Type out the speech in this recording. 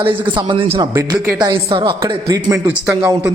కాలేజీకి సంబంధించిన బెడ్లు కేటాయిస్తారు. అక్కడే ట్రీట్మెంట్ ఉచితంగా ఉంటుంది.